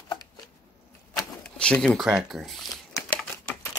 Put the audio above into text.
Chicken crackers.